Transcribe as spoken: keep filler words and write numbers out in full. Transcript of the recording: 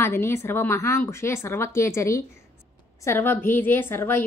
సర్వమహాంకుశే సర్వకేచరి సర్వబీజే సర్వ.